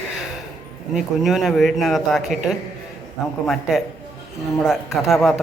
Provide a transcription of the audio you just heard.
ഇനി കുഞ്ഞുവിനെ വീടിനകത്താക്കിയിട്ട് നമുക്ക് മറ്റേ നമ്മുടെ കഥാപാത്രം.